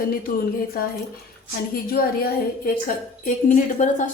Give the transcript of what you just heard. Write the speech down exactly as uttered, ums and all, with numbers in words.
नितळून घ्यायचं आहे. आणि ही ज्वारी आहे एक एक मिनिटभरच.